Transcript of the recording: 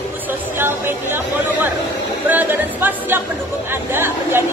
Sosial media follower. Royal Garden Spa siap mendukung Anda menjadi